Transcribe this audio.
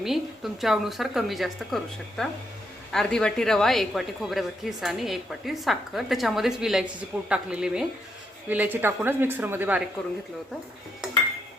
मी तुमच्या आवडीनुसार कमी जास्त करू शकता. अर्धी वाटी रवा, एक वाटी खोबऱ्याचा खिस आणि एक वाटी साखर. त्याच्यामध्येच विलायचीची पूड टाकलेली मी. विलायची टाकूनच मिक्सरमध्ये बारीक करून घेतलं होतं.